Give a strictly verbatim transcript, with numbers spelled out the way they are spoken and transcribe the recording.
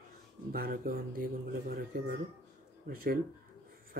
বারোকে ওয়ান দিয়ে গুণ করলে বারোকে বারো, মানে টুয়েলভ।